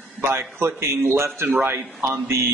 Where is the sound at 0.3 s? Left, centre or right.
Right.